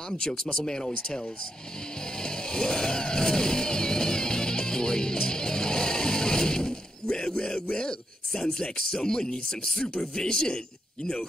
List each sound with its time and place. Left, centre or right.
0.2 s speech: left
2.1 s music: left
7.7 s speech: left